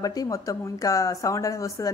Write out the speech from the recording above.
కాబట్టి మొత్తం ఇంకా సౌండ్ అనేది వస్తుంది.